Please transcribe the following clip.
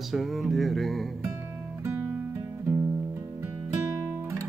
Sendiri.